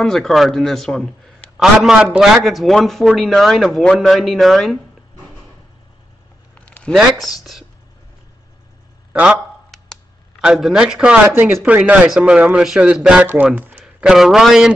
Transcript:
Tons of cards in this one. Oddmod Black, it's 149 of 199. Next, the next card I think is pretty nice. I'm gonna show this back one. Got a Ryan